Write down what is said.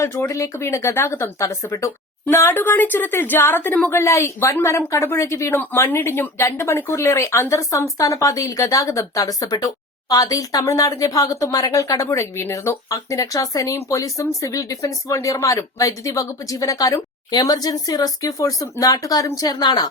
റോഡിലേക്ക് വീണ് ഗതാഗതം തടസ്സപ്പെട്ടു. നാടുകാണി ചുരത്തിൽ ജാറത്തിന് മുകളിലായി വൻമരം കടപുഴകി വീണും മണ്ണിടിഞ്ഞും 2 മണിക്കൂറിലേറെ അന്തർ സംസ്ഥാന പാതയിൽ ഗതാഗതം തടസ്സപ്പെട്ടു. പാതയിൽ തമിഴ്നാടിന്റെ ഭാഗത്തും മരങ്ങൾ കടപുഴകി വീണിരുന്നു. അഗ്നിരക്ഷാസേനയും പോലീസും സിവിൽ ഡിഫൻസ് വോളണ്ടിയർമാരും വൈദ്യുതി വകുപ്പ് ജീവനക്കാരും എമർജൻസി റെസ്ക്യൂ ഫോഴ്സും നാട്ടുകാരും ചേർന്നാണ്.